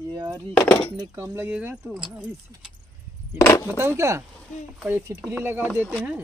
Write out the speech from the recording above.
ये आरी काटने काम लगेगा तो हाँ, इसे ये बताऊँ क्या, पर ये फिटकरी लगा देते हैं।